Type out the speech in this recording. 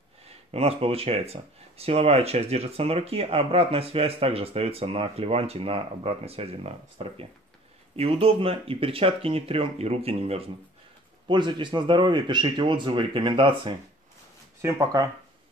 И у нас получается, силовая часть держится на руке, а обратная связь также остается на клеванте, на обратной связи на стропе. И удобно, и перчатки не трем, и руки не мерзнут. Пользуйтесь на здоровье, пишите отзывы, рекомендации. Всем пока!